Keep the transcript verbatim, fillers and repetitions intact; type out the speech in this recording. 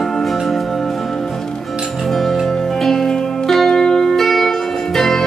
(no speech)